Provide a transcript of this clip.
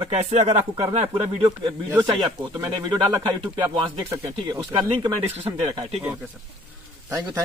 कैसे अगर आपको करना है, पूरा वीडियो चाहिए आपको, तो मैंने वीडियो डाल रखा है यूट्यूब पे, आप वहां से देख सकते हैं, ठीक है। उसका लिंक मैंने डिस्क्रिप्शन में दे रखा है, ठीक है। Okay sir, thank you.